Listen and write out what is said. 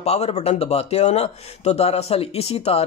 Power button दबाते हो ना, तो दरअसल इसी तार।